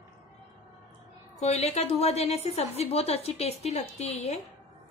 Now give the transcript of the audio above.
कोयले का धुआं देने से सब्जी बहुत अच्छी टेस्टी लगती है ये।